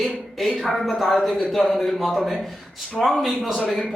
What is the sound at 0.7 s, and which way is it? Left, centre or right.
Speech, centre.